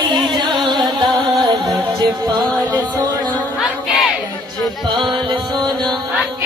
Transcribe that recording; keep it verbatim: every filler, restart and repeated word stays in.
जांदा। लजपाल सोना, लजपाल सोना।